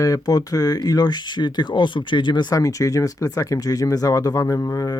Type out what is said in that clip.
Pod ilość tych osób, czy jedziemy sami, czy jedziemy z plecakiem, czy jedziemy załadowanym.